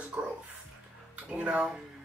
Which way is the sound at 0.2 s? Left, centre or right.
Right.